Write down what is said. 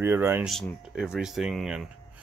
Rearranged and everything, and